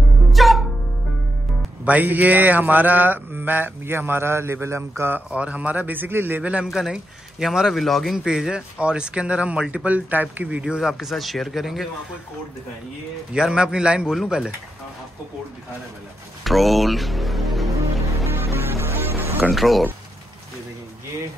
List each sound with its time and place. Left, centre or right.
0.3 s music: centre
1.9 s mantra: right
5.3 s mantra: centre
6.7 s a man's voice: centre
8.3 s speech: centre
13.3 s speech: centre
16.4 s music: centre
18.1 s music: right
19.5 s a man's voice: centre